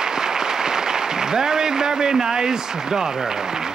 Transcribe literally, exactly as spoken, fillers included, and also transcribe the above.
Very, very nice daughter.